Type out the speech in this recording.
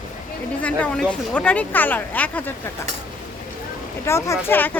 এই ডিজাইনটা অনেক সুন্দর। ওটারই কালার 1000 টাকা। এটাও থাকছে।